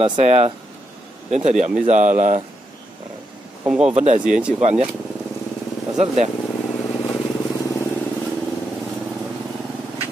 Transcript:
Là xe đến thời điểm bây giờ là không có vấn đề gì anh chị các bạn nhé. Rất là đẹp.